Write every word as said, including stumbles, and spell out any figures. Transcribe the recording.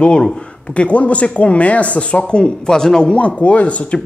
Porque quando você começa só com, fazendo alguma coisa, tipo